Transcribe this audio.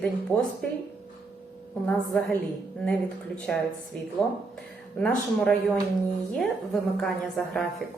День поспіль у нас взагалі не відключають світло. В нашому районі є вимикання за графіком.